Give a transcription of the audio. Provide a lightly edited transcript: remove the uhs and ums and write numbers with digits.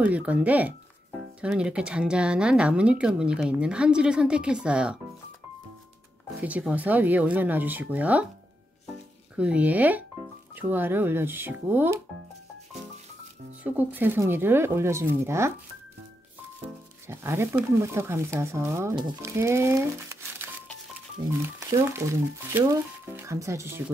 올릴 건데 저는 이렇게 잔잔한 나뭇잎결 무늬가 있는 한지를 선택했어요. 뒤집어서 위에 올려놔 주시고요. 그 위에 조화를 올려주시고 수국 새송이를 올려줍니다. 자, 아랫부분부터 감싸서 이렇게 왼쪽, 오른쪽 감싸주시고요.